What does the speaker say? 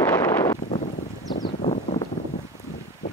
(no speech)